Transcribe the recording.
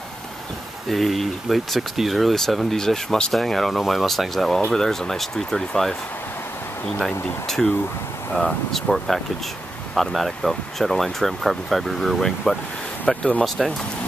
A late 60s, early 70s-ish Mustang. I don't know my Mustangs that well. Over there's a nice 335 E92 sport package, automatic though, Shadowline trim, carbon fiber rear wing. But back to the Mustang.